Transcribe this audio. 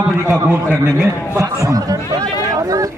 का गोल करने में सक्षम।